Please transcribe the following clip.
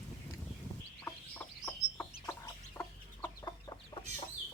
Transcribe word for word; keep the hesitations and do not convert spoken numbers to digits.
(no speech)